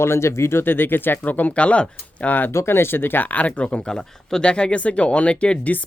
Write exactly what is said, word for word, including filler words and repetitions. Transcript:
বলেন যে ভিডিওতে দেখেছি একরকম কালার, দোকানে এসে দেখে আরেক রকম কালার। তো দেখা গেছে কি অনেকে ডিস।